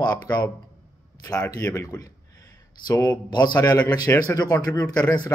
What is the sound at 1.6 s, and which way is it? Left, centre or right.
Speech, left.